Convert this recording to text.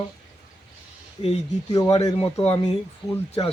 এই দ্বিতীয়বারের মতো আমি ফুল চাষ।